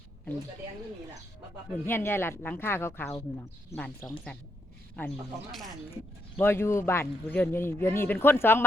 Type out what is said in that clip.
อัน แสดงอยู่นี่ล่ะ บุญเฮียนยายหลัดหลังคาขาวๆพี่น้องบ้านสองสัน อัน ของมาบ้านนี่ บ่อยู่บ้านเดี๋ยวนี้เป็นคนสอง